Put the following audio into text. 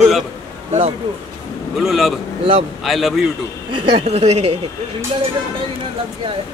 Love. Love. बोलो love. Love. I love you too. Love क्या है?